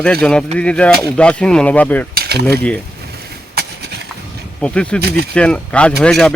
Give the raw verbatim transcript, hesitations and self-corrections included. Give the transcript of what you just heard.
আমাদের জনপ্রতিনিধিরা উদাসীন মনোভাবের ফলে গিয়ে প্রতিশ্রুতি দিচ্ছেন কাজ হয়ে যাবে।